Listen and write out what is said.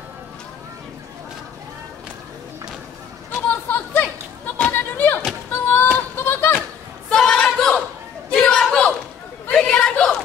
Kabar saksi kepada dunia telah kebakar. Semangatku, jiwaku, pikiranku.